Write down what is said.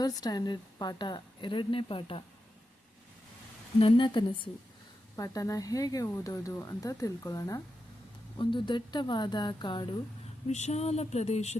Third standard ಪಾಠ, ಎರಡನೇ ಪಾಠ ನನ್ನ ಕನಸು ಪಾಠನ ಹೇಗೆ ಓದೋದು ಅಂತ ತಿಳ್ಕೊಳ್ಳೋಣ. ಒಂದು ದಟ್ಟವಾದ ಕಾಡು, ವಿಶಾಲ ಪ್ರದೇಶ.